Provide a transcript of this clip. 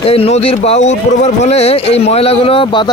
এই নদীর বায়ুর প্রভাবের ফলে এই ময়লাগুলো বাতাস।